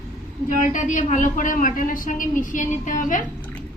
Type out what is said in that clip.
জলটা দিয়ে ভালো করে মাটনের সঙ্গে মিশিয়ে নিতে হবে।